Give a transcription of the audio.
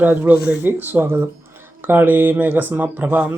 രാജ് ബ്ലോഗിലേക്ക് സ്വാഗതം. കാളി മേഘസമപ്രഭാം.